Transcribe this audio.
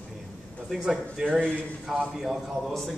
Pain. But things like dairy, coffee, alcohol, those things.